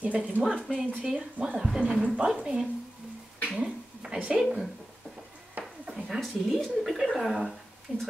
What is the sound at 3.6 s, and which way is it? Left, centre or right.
Speech, centre.